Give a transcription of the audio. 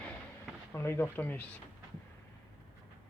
Ale idą w to miejsce.